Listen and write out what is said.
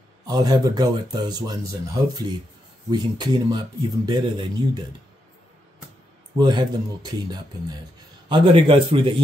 I'll have a go at those ones, and hopefully we can clean them up even better than you did. We'll have them all cleaned up in that. I've got to go through the